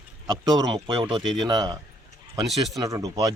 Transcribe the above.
October 31వ తేదీన పనిచేస్తున్నటువంటి.